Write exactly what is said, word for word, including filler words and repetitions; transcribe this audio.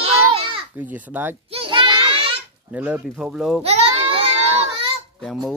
គឺជាស្ដេចនៅលើពិភពលោកទាំងមូល។